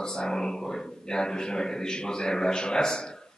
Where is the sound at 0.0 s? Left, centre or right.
Centre.